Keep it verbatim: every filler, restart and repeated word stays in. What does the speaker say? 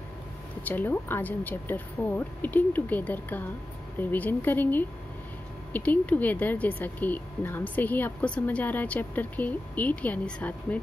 तो चलो आज हम chapter four eating together का रिवीजन करेंगे। ईटिंग टुगेदर जैसा कि नाम से ही आपको समझ आ रहा है चैप्टर के, ईट यानी साथ में।